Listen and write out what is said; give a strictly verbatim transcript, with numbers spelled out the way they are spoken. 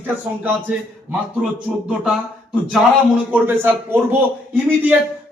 সিটের সংখ্যা আছে মাত্র চোদ্দটা। তো যারা মনে করবে স্যার পড়বো, ইমিডিয়েট।